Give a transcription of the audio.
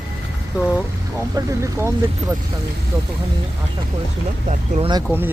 তো কম্পারেটিভলি কম দেখতে পাচ্ছি আমি, যতখানি আশা করেছিলাম তার তুলনায় কমই।